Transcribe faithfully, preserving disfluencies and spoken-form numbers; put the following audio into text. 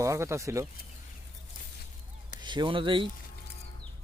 হওয়ার কথা ছিল সে অনুযায়ী।